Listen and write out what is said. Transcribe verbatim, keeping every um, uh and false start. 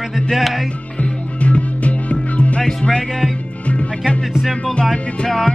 Of the day. Nice reggae. I kept it simple, live guitar.